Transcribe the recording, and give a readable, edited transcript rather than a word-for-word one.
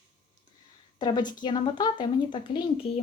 Треба тільки її намотати, а мені так ліньки її.